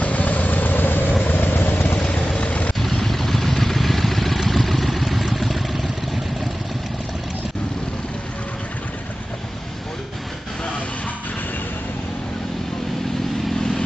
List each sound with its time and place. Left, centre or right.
0.0 s vehicle: left
2.3 s vehicle: left
2.8 s vehicle: centre
13.6 s vehicle: centre